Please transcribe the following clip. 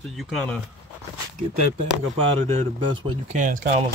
So you kind of get that thing up out of there the best way you can. It's kind of